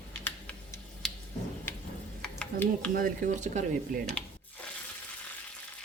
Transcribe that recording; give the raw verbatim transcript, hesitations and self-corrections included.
അത് മൂക്കുമ്പോൾ അതിലേക്ക് കുറച്ച് കറിവേപ്പില ഇടാം.